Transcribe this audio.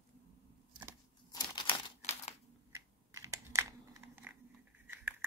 (no speech)